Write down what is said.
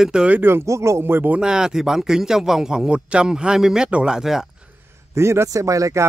Lên tới đường quốc lộ 14A thì bán kính trong vòng khoảng 120 m đổ lại thôi ạ. Tí đất sẽ bay flycam.